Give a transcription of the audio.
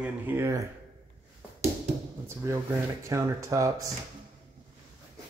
In here, it's real granite countertops.